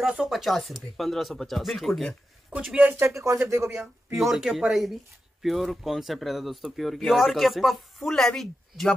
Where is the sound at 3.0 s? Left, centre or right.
Right.